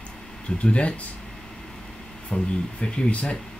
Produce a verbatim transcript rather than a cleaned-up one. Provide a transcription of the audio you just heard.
To do that, from the factory reset,